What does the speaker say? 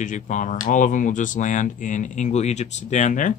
Strategic Bomber. All of them will just land in Anglo-Egypt Sudan there.